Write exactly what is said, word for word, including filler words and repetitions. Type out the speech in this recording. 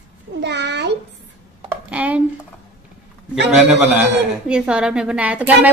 And ये मैंने बनाया है। ये सौरभ ने बनाया। तो क्या मैं।